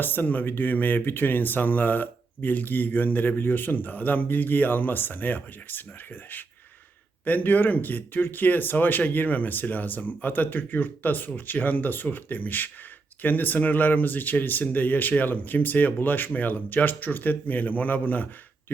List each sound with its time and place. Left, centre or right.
0.0 s speech: left